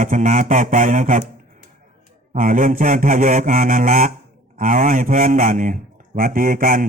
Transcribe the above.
สนาต่อไปนะครับ เรียนเชิญทายกอานันละ เอาให้เพื่อนบ้านนี่หวัดดีกัน